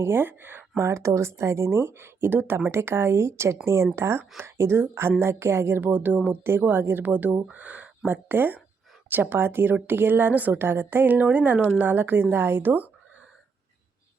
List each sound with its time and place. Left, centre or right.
0.0 s speech: right
0.8 s speech: right
2.7 s speech: right
5.8 s a woman's voice: right
6.4 s a woman's voice: right
8.0 s a woman's voice: right
10.6 s a woman's voice: right
11.8 s speech: right